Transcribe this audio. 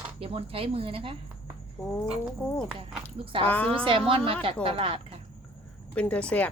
เดี๋ยวมนใช้มือนะคะ โอ้ จ้ะลูกสาวซื้อแซลมอนมาจากตลาดค่ะ เป็นแต่แซ่บ